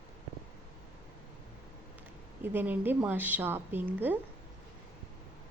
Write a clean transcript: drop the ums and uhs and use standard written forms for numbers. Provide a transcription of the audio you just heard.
ఇదేనండి మా షాపింగ్.